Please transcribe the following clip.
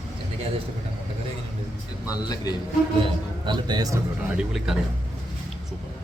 ചേട്ടയ്ക്ക് അത് ഇഷ്ടപ്പെട്ട മുട്ടക്കറി എങ്ങനെയുണ്ട്? നല്ല ഗ്രേവി, നല്ല ടേസ്റ്റ് ഉണ്ട് കേട്ടോ. അടിപൊളി കറിയാണ്, സൂപ്പർ.